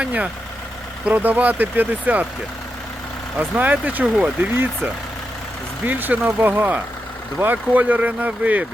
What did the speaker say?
Продавати 50-ки. А знаєте чого? Дивіться, збільшена вага, два кольори на вибір.